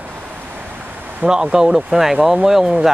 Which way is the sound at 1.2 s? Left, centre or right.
Centre.